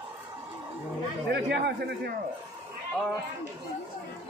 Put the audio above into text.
现在挺好，现在挺好。啊。